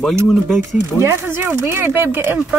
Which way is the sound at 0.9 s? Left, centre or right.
Right.